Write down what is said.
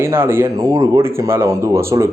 சைனாலேயே 100 கோடிக்கு மேலே வந்து வசூல்.